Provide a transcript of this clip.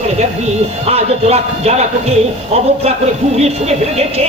দেখবি আজ তোরা যারা তোকে অবজ্ঞা করে দূরে ছুড়ে ফেলে দিয়েছে।